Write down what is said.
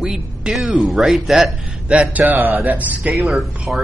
We do, right? That scalar part.